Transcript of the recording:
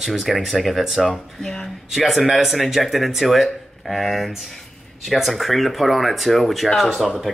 She was getting sick of it, so. Yeah. She got some medicine injected into it, and she got some cream to put on it too, which you actually still have the picture.